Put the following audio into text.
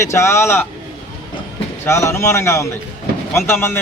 చాలా చాలా అనుమానంగా ఉంది. కొంతమంది.